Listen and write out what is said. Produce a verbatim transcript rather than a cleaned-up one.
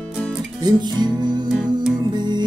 And you.